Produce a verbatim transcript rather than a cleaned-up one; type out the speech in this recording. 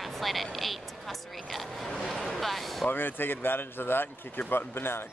Flight at eight to Costa Rica. But Well, I'm gonna take advantage of that and kick your butt in banana.